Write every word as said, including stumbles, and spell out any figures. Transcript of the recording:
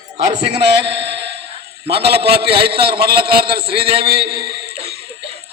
హరిసింగ్ నాయక్, మండల పార్టీ హయత్నగర్ మండల కార్యదర్శి శ్రీదేవి.